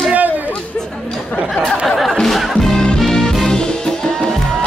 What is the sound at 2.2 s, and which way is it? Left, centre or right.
Music, centre.